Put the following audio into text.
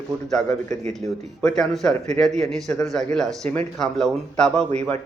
फूट जागा विकत घेतली होती व त्यानुसार फिर्यादी यांनी सदर जागेला सिमेंट खांब लावून ताबा वहिवाट.